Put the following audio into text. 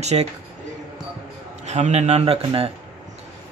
Shake हमने none रखना है।